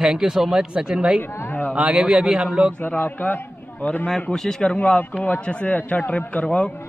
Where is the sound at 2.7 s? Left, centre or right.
Left.